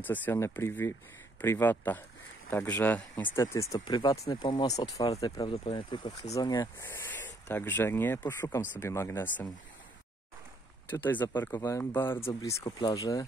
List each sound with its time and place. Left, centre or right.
0.0 s speech: centre
11.1 s speech: centre